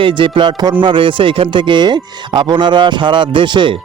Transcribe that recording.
যে প্ল্যাটফর্মটা রয়েছে এখান থেকে আপনারা সারা দেশে।